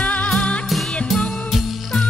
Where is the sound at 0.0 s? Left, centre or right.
Left.